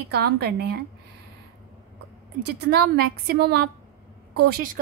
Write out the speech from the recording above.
काम करने हैं। जितना मैक्सिमम आप कोशिश।